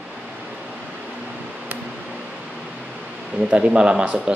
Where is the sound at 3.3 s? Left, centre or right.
Right.